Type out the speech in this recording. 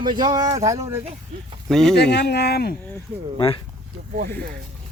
ไม่ชอบนะถ่ายรูปเลยสิ นี่ แต่งามงาม มา จะป่วยหน่อย